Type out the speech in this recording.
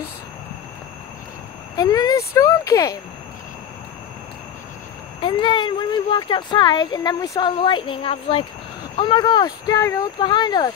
And then the storm came. And then when we walked outside and then we saw the lightning, I was like, oh my gosh, Dad, look behind us.